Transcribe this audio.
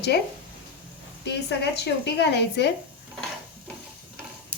ते सगळ्यात शेवटी घालायचे.